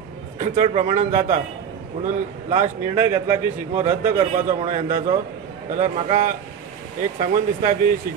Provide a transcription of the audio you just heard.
चड प्रमाणान जाता म्हणून लास्ट निर्णय घेतला की शिगमो रद्द करपाचो म्हणून यंदाचो. जाल्यार म्हाका एक सांगून दिसता की.